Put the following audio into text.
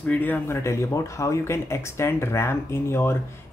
Video I'm gonna tell you about how you can extend RAM in your